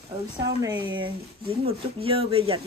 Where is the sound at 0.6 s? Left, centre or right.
Centre.